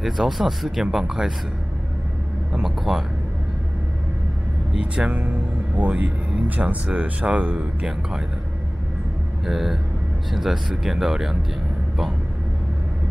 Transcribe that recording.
早上4点半开始，那么快。以前我印象是下午点开的，现在4点到2点半。